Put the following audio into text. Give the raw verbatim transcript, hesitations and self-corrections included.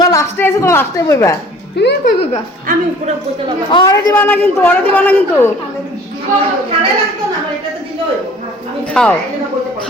লাস্টে এসে তোমার লাস্টে বইবা। তুমি কই বইবা? আমি উপরে বইতে লাগবো। ওরে দিবা না কিন্তু, ওরে দিবা না কিন্তু। খাও।